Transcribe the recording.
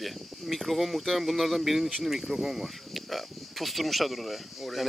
Mikrofon muhtemelen bunlardan birinin içinde mikrofon var. Ha, pusturmuşlardır oraya. Oraya. Yani.